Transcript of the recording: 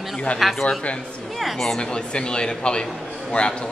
You have the endorphins, Yes. More mentally stimulated, probably more apt to